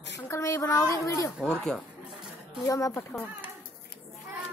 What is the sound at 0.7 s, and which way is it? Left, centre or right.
Speech, left.